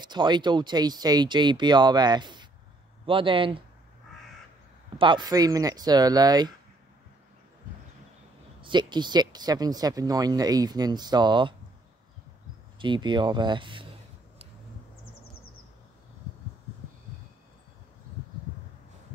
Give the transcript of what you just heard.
Tidal TC GBRF running about 3 minutes early. 66779 the Evening Star GBRF.